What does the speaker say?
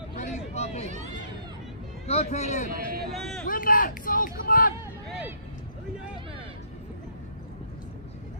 Ready, Poppy. Good, Peyton. Win that! So, come on! Hey, hurry up, man.